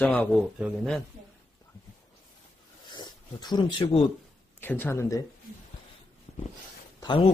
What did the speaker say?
장하고 여기는 투룸 치고 괜찮은데?